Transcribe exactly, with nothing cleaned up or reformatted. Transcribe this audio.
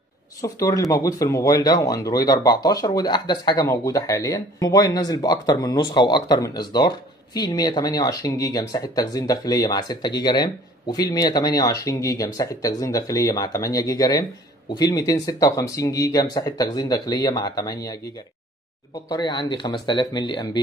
ال software اللي موجود في الموبايل ده هو اندرويد أربعتاشر، وده أحدث حاجة موجودة حاليا. الموبايل نازل باكتر من نسخه وأكتر من إصدار، في ال مية وتمانية وعشرين جيجا مساحة تخزين داخلية مع ستة جيجا RAM، وفي ال مية وتمانية وعشرين جيجا مساحة تخزين داخلية مع تمانية جيجا RAM، وفي ال ميتين وستة وخمسين جيجا مساحة تخزين داخلية مع تمانية جيجا RAM. البطارية عندي خمسة آلاف ملي امبير.